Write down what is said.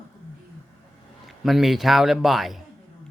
มันมีเช้าและบ่าย